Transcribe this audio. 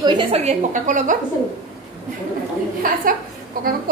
গৈছে চাগে ককাকৰ লগত। চাওক ককাকক।